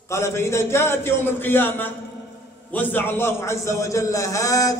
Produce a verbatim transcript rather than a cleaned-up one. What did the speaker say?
قال فإذا جاءت يوم القيامة وزع الله عز وجل هذه.